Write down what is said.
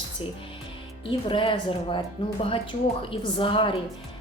І в Reserved, ну, в багатьох, і в Зарі.